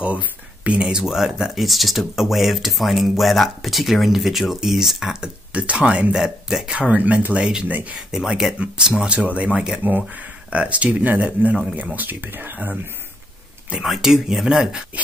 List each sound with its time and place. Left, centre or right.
0.0 s a sound: right
0.8 s speech: centre
5.2 s speech: right
6.1 s speech: centre
6.8 s speech: right
8.1 s speech: centre
8.5 s speech: right
13.8 s speech: centre